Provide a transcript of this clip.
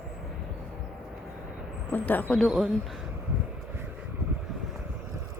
Punta ako doon.